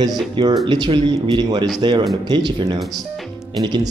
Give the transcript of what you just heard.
Because you're literally reading what is there on the page of your notes, and you can